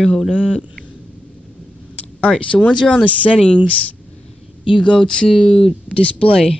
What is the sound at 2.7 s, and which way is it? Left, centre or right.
Speech, left.